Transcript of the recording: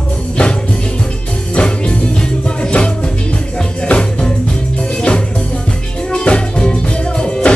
E o que é que deu?